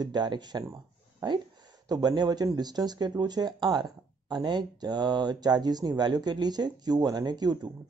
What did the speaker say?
ડાયરેક્શનમાં, right? તો બંને વચ્ચેનું ડિસ્ટન્સ કેટલું છે? આર. અને ચાર્જીસની વેલ્યુ કેટલી છે? Q1 અને Q2.